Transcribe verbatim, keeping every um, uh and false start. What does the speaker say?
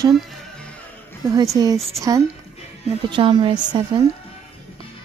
The hoodie is ten and the pyjama is seven.